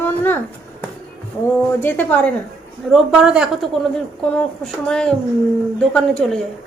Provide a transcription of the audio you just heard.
না, ও যেতে পারে না। রোববারও দেখো তো কোনো দিন কোনো সময় দোকানে চলে যায়।